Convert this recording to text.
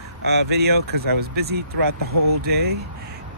Video because I was busy throughout the whole day.